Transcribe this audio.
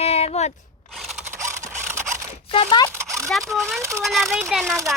Вот. Собак за половинку вона вийде назад.